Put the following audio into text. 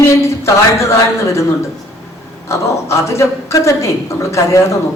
വേണ്ടി താഴ്ന്ന് താഴ്ന്ന് വരുന്നുണ്ട്. അപ്പോൾ അതിലൊക്കെ തന്നെ നമ്മൾ കരയാതെ നോക്കും.